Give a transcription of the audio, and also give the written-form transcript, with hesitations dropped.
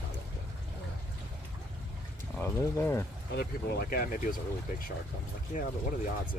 I don't think. Oh, they're there. Other people were like, yeah, maybe it was a really big shark. I'm like, yeah, but what are the odds?